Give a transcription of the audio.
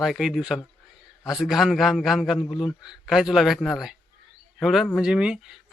आहे काही दिवसानं. असं घाण घाण घाण घाण बोलून काय तुला भेटणार आहे एवढं? म्हणजे मी.